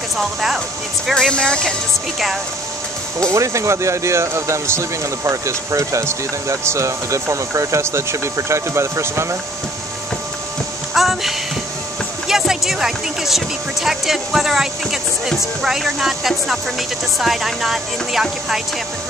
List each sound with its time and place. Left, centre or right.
1.1 s speech: centre
3.3 s speech: right
10.9 s music: centre
12.3 s speech: centre